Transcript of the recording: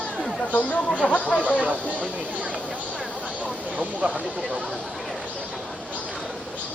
자, 정면 보고 하트 할까요? 정무가 반대쪽 가고.